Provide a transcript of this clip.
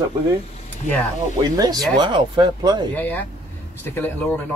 Up with you? Yeah. Oh, in this? Yeah. Wow, fair play. Yeah. Stick a little awning.